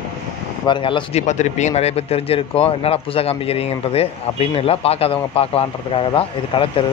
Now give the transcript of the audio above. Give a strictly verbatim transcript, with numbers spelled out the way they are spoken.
பாருங்கள், எல்லாம் சுற்றி பார்த்துருப்பீங்க, நிறைய பேர் தெரிஞ்சிருக்கும். என்னடா புதுசாக காமிக்கிறீங்கன்றது அப்படின்னு இல்லை, பார்க்காதவங்க பார்க்கலான்றதுக்காக தான் இது கடை தெரு.